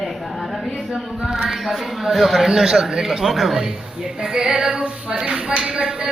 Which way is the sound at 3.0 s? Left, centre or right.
Centre.